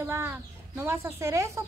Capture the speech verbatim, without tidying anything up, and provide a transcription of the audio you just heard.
Va, no vas a hacer eso.